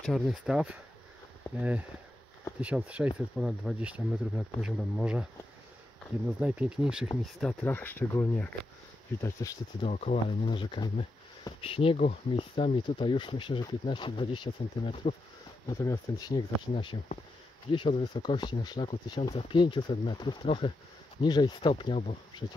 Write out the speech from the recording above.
Czarny Staw, 1600 ponad 20 metrów nad poziomem morza. Jedno z najpiękniejszych miejsc w Tatrach, szczególnie jak widać te szczyty dookoła, ale nie narzekajmy. Śniegu miejscami tutaj już myślę, że 15-20 cm. Natomiast ten śnieg zaczyna się gdzieś od wysokości na szlaku 1500 metrów, trochę niżej stopniał, bo przecież.